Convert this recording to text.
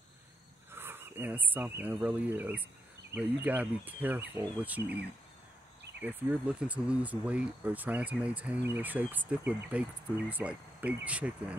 And it's something, it really is. But you gotta be careful what you eat. If you're looking to lose weight or trying to maintain your shape, stick with baked foods like baked chicken.